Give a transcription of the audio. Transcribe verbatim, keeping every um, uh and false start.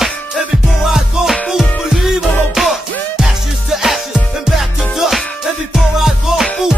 And before I go, fools believe I'm a bust. Ashes to ashes and back to dust. And before I go, fools.